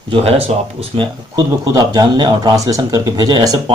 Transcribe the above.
जो है सो आप उसमें खुद ब खुद आप जान लें और ट्रांसलेशन करके भेजें। ऐसे।